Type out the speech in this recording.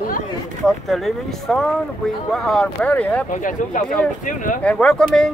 Of the Living Stone, we are very happy to be here and welcoming.